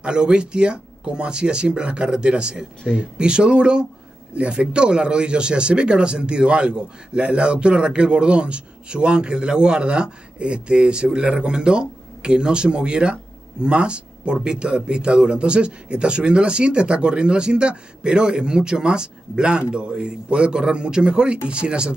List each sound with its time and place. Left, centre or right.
0.0 s speech: right